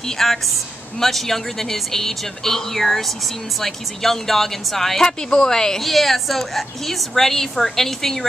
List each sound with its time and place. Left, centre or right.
0.2 s speech: centre
5.0 s speech: centre
5.8 s a woman's voice: centre